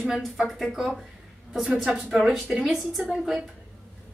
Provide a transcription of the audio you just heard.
Fakt jako, to jsme třeba připravili 4 měsíce ten klip.